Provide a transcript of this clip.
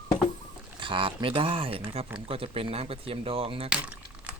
ขาดไม่ได้นะครับ ผมก็จะเป็นน้ำกระเทียมดองนะครับ